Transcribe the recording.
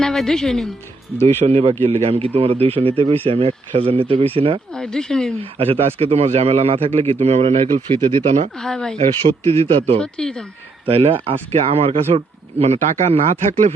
না ভাই, 200 নিম। 200 নিবা কি লিগে? আমি কি তোমার 200 নিতে কইছি? আমি 1000 নিতে কইছি না? 200 নিম। আচ্ছা, তো আজকে তোমার ঝামেলা না থাকলে কি তুমি আমার নারকেল ফ্রিতে দিতা না? হ্যাঁ ভাই। সত্যি দিতা তো? সত্যি দিতাম। তাইলে আজকে আমার কাছে মানে টাকা না থাকলে।